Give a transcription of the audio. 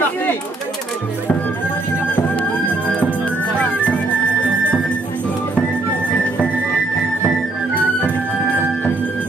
Parti.